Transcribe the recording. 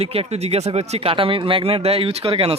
একটু জিজ্ঞাসা করছি, কাটা ম্যাগনেট দেয় ইউজ করে কেন?